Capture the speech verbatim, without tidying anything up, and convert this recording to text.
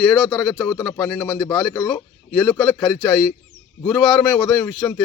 ఏడో తరగతి చదువుతున్న పన్నెండు మంది బాలికలను ఎలుకలు కరిచాయి. గురువారమే ఉదయం విషయం.